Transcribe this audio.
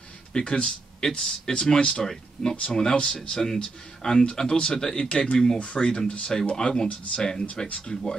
because it's my story, not someone else's, and also that it gave me more freedom to say what I wanted to say and to exclude what I